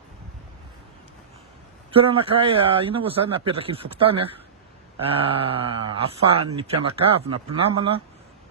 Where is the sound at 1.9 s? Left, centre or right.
Centre.